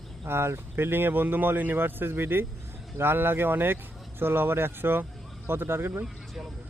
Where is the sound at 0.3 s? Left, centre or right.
Right.